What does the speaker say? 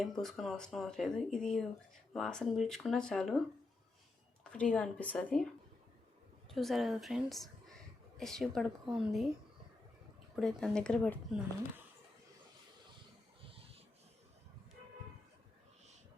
ఏం పూసుకునే అవసరం లేదు. ఇది వాసన పీల్చుకున్నా చాలు, ఫ్రీగా అనిపిస్తుంది. చూసారు కదా ఫ్రెండ్స్, యశ్వి పడుకో ఉంది. ఇప్పుడే తన దగ్గర పెడుతున్నాను.